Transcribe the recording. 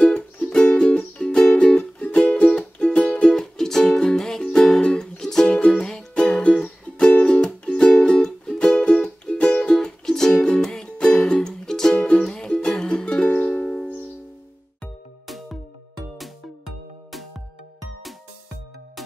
Que te conecta, que te conecta. Que te conecta, que te conecta.